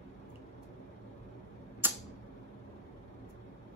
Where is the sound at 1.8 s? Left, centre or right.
Centre.